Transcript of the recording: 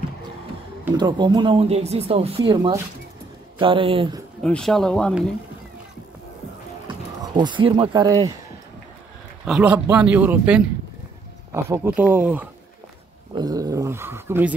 Într-o comună unde există o firmă care înșeală oamenii, o firmă care a luat bani europeni, a făcut o, cum îi zic,